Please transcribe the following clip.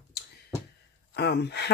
How